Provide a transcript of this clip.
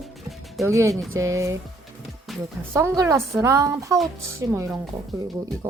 여기엔 이제 뭐 다 선글라스랑 파우치 뭐 이런 거, 그리고 이거.